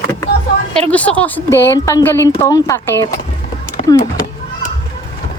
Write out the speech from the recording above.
Pero gusto ko din tanggalin tong takip.